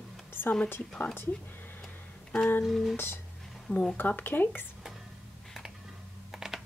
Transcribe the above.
Summer Tea Party, and more cupcakes.